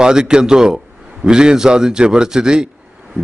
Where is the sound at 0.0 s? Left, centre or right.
Centre.